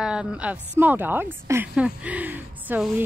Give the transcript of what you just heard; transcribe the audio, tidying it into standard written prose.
of small dogs. So we